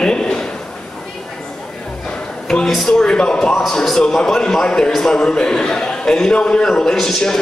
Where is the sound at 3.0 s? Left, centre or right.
Centre.